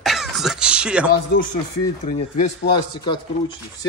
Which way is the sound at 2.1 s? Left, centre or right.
Centre.